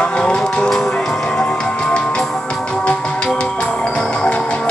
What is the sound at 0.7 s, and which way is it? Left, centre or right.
Music, centre.